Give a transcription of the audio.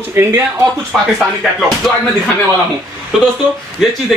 कुछ इंडियन और कुछ पाकिस्तानी कैटलॉग जो आज मैं दिखाने वाला हूँ। तो दोस्तों ये चीज।